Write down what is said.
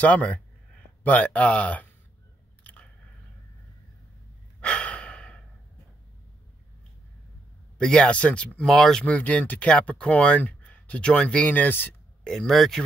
Summer. But yeah, since Mars moved into Capricorn to join Venus and Mercury